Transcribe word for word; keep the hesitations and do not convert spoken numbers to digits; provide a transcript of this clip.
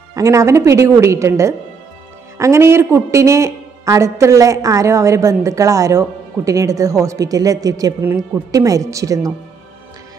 അങ്ങനെ അവനെ പിടികൂടിയിട്ടുണ്ട്. അങ്ങനെ ഈ ഒരു കുട്ടിനെ അടുത്തുള്ള ആരോ അവരെ ബന്ധുക്കളാരോ കുട്ടീനെ എടുത്ത് ഹോസ്പിറ്റലിൽ എത്തിച്ചപ്പോഴും കുട്ടി മരിച്ചിരുന്നു.